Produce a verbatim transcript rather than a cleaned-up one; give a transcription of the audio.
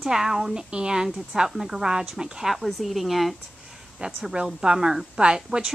Down, and it's out in the garage. My cat was eating it. That's a real bummer. But what you're